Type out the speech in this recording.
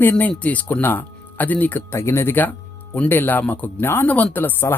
నిర్ణయం తీసుకున్నా అది నీకు తగినదిగా ఉండేలా మాకు జ్ఞానవంతుల సలహా.